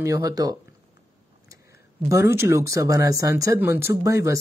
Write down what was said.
હતો. ભરૂચ લોકસભાના સાંસદ મનસુખભાઈ.